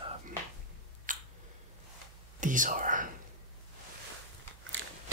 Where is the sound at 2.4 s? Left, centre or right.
Right.